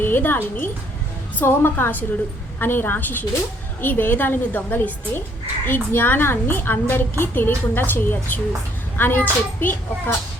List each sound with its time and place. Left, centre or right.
0.0 s a woman's voice: left